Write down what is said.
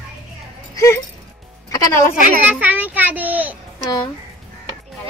Akan alasan. Alasan kadi. Ha.